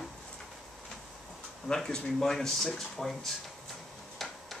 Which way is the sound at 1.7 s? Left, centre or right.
Centre.